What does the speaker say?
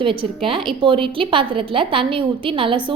வச்சுருக்கேன். இப்போ ஒரு இட்லி பாத்திரத்தில் தண்ணி ஊற்றி நல்லா